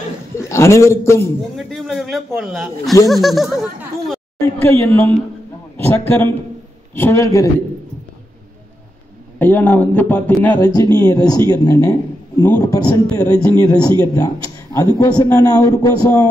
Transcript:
அனைவருக்கும் உங்க டீம்ல இருக்கிறவங்களே போடலாம். என் வாழ்க்கை என்னும் சக்கரம் சுழல்கிறது. ஐயா, நான் வந்து பார்த்தீங்கன்னா ரஜினி ரசிகர். நான் 100% ரஜினி ரசிகர் தான். அதுக்கோசம் நான் அவருக்கோசம்.